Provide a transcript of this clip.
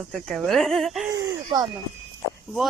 Таке. Ладно. Вот.